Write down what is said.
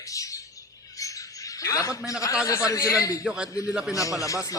Dapat may nakatago pa rin silang video kahit di nila pinapalabas. No?